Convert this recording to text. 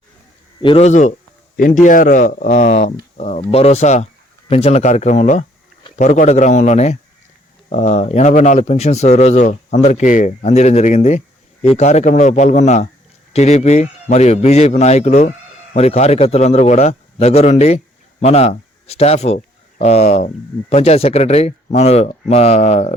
ఈరోజు ఎన్టీఆర్ భరోసా పింఛన్ల కార్యక్రమంలో పరుకోట గ్రామంలోనే 84 పెన్షన్స్ ఈరోజు అందరికీ అందించడం జరిగింది. ఈ కార్యక్రమంలో పాల్గొన్న టీడీపీ మరియు బీజేపీ నాయకులు మరియు కార్యకర్తలు అందరూ కూడా దగ్గరుండి మన స్టాఫ్, పంచాయత్ సెక్రటరీ, మన మా.